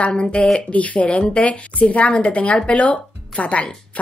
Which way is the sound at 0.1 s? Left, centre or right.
Left.